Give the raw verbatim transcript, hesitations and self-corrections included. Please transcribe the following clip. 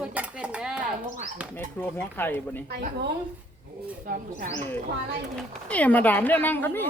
จำเป็นได้ แม่ครัวหัวไข่บ่นี่ ไอ้หง เออ ควาอะไร นี่มาดามเนี่ยนั่งก็มี